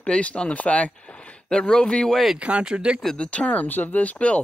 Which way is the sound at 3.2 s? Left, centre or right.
Left.